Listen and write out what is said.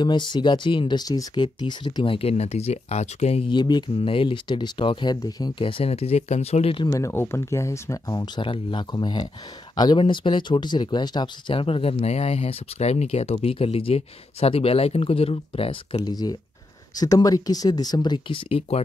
में सिगाची इंडस्ट्रीज़ के तीसरी तिमाही के नतीजे आ चुके हैं। ये भी एक नए लिस्टेड स्टॉक है। देखें कैसे नतीजे। कंसोलिडेटेड मैंने ओपन किया है, इसमें अमाउंट सारा लाखों में है। आगे बढ़ने से पहले छोटी सी रिक्वेस्ट आपसे, चैनल पर अगर नए आए हैं, सब्सक्राइब नहीं किया तो भी कर लीजिए, साथ ही बेल आइकन को जरूर प्रेस कर लीजिए। सितंबर 21 से दिसंबर 21 एक क्वार्टर।